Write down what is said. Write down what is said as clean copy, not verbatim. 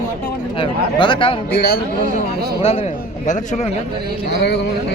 ಬದಕ ಬಿಡಲ್ರಿ, ಬದಕ್ ಚಲೋ ಹಂಗೆ.